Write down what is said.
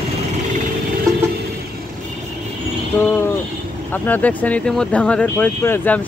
তো আপনারা দেখছেন ইতিমধ্যে আমাদের ফরিদপুরের জ্যাম।